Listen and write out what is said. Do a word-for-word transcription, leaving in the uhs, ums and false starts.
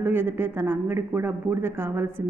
ఎదుటే తన అంగడి కూడా బూడిద కావలసిందే.